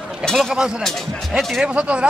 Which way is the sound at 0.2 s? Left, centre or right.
Centre.